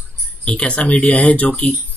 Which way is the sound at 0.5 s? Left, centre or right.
Left.